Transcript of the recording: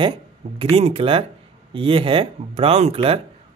है green colour, ये है ब्राउन कलर।